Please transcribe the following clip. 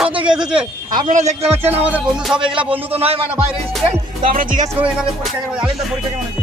থেকে এসেছে। আপনারা দেখতে পাচ্ছেন আমাদের বন্ধু সব, এগুলা বন্ধু তো নয়, মানে বাইরে স্টুডেন্ট। তো আমরা জিজ্ঞাসা করবো এখানে পরীক্ষা কেমন হয়েছে। আলিমদার পরীক্ষা কেমন হয়েছে?